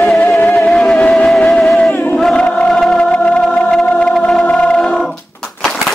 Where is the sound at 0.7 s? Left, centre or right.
Centre.